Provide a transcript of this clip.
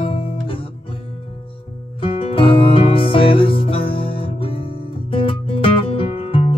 Got wings. I'm satisfied with you.